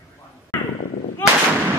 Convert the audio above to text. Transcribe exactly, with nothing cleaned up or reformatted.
One.